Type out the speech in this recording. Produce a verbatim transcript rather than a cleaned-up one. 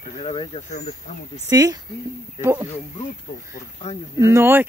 Primera vez ya sé dónde estamos. ¿Sí? He sido un bruto por años. No, es